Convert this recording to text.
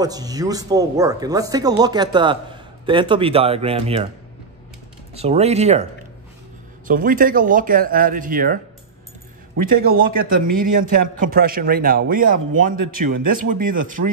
It's useful work. And let's take a look at the enthalpy diagram here. So right here. So if we take a look at it here, we take a look at the medium temp compression right now. We have 1 to 2, and this would be the 3